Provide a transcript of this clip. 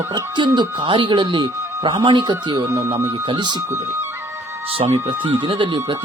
ಪ್ರತಿಯೊಂದು ಕಾರ್ಯಗಳಲ್ಲಿ ಪ್ರಾಮಾಣಿಕತೆಯನ್ನು ನಮಗೆ ಕಲಿಸಿಕೊಡಿರಿ ಸ್ವಾಮಿ. ಪ್ರತಿ ದಿನದಲ್ಲಿ ಪ್ರತಿ.